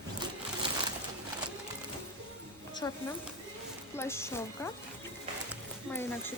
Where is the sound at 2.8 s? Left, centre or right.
Centre.